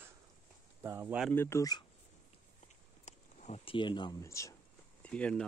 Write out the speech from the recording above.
Daha var mıdır? Ha, diğerini almayacağım. Diğerini.